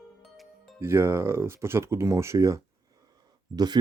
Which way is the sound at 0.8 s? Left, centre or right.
Right.